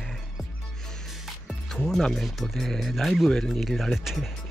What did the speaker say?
トーナメントでライブウェルに入れられて。